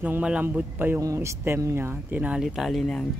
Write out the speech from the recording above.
Nung malambot pa yung stem niya, tinali-tali na.